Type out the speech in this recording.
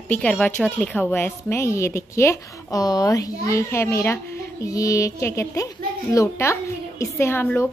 Happy करवा चौथ लिखा हुआ है इसमें, ये देखिए। और ये है मेरा, ये क्या कहते हैं, लोटा। इससे हम लोग।